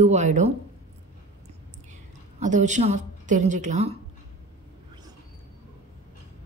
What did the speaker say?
ஆகிடும். அதை வச்சு நம்ம தெரிஞ்சுக்கலாம்.